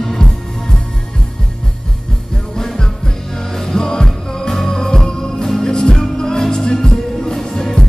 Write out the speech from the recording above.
Yeah, when the fingers point, oh, it's too much to take.